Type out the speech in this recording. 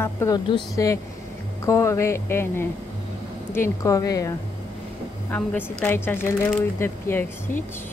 Produse coreene din Coreea. Am găsit aici jeleuri de piersici.